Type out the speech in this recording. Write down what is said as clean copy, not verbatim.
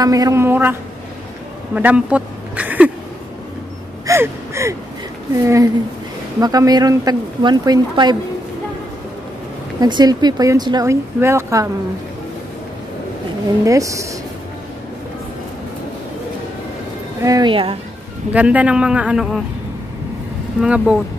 Mayroong mura. Madampot. Eh, baka mayroon tag 1.5. Nag-selfie pa yun sila, oy. Welcome in this area. Ganda ng mga ano, oh. Mga boat.